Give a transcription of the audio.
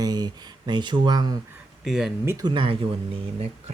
ในช่วงเดือนมิถุนายนนี้นะค